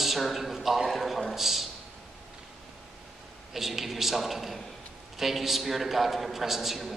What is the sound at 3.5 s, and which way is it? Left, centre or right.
A man's voice, centre.